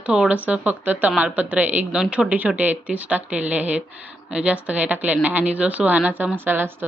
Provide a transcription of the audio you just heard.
थोडंसं फक्त तमालपत्र एक दोन छोटे छोटे आहेत तीच टाकलेले आहेत, जास्त काही टाकलेलं नाही. आणि जो सुहानाचा मसाला असतो.